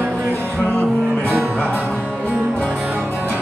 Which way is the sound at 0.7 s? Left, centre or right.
Left.